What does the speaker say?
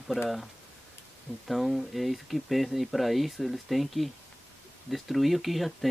Então é isso que pensam, e para isso eles têm que destruir o que já tem.